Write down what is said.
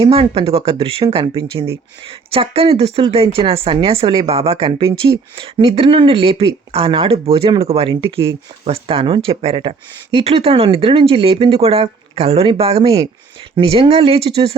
హేమాడ్ పంత్కు ఒక దృశ్యం కనిపించింది. చక్కని దుస్తులు ధరించిన సన్యాసి వలె బాబా కనిపించి నిద్ర నుండి లేపి ఆనాడు భోజనమునకు వారింటికి వస్తాను అని చెప్పారట. ఇట్లు తనను నిద్ర నుంచి లేపింది కూడా కలలోని భాగమే. నిజంగా లేచి చూసే.